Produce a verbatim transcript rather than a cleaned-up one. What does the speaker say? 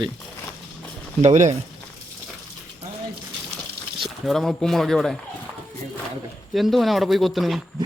ഉണ്ടാവൂലേ? എവിടെ നമ്മളെ ഉപ്പും മുളക്? എവിടെ? എന്തോ അവിടെ പോയി കൊത്തണ്.